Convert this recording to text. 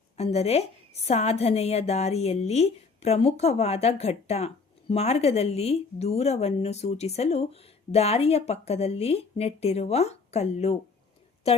ಅಂದರೆ ಸಾಧನೆಯ ದಾರಿಯಲ್ಲಿ ಪ್ರಮುಖವಾದ ಘಟ್ಟ. ಮಾರ್ಗದಲ್ಲಿ ದೂರವನ್ನು ಸೂಚಿಸಲು ದಾರಿಯ ಪಕ್ಕದಲ್ಲಿ ನೆಟ್ಟಿರುವ ಕಲ್ಲು.